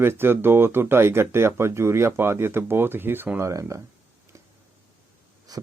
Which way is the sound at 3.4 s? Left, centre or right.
Right.